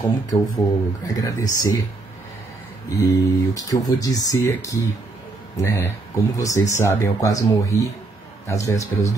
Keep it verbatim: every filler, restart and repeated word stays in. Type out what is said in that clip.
Como que eu vou agradecer e o que que eu vou dizer aqui, né? Como vocês sabem, eu quase morri às vésperas do